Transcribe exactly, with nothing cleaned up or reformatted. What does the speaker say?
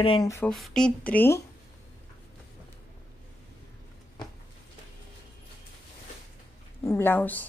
And fifty three blouse.